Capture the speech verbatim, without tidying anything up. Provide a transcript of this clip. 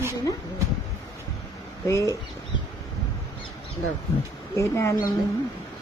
Pi. Inan.